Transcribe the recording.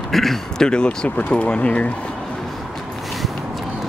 Dude, it looks super cool in here.